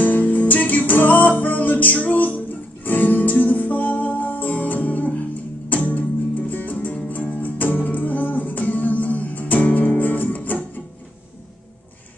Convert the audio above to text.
Take you far from the truth into the far again.